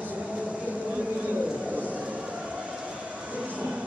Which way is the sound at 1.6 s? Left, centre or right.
Right.